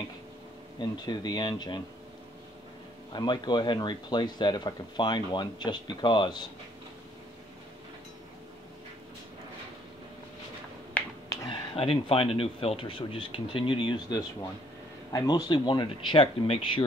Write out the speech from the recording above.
Into the engine. I might go ahead and replace that if I can find one, just because. I didn't find a new filter, so just continue to use this one. I mostly wanted to check to make sure.